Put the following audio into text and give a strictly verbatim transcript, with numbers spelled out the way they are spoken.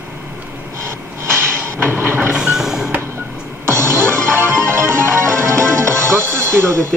ガッツスピード上げて。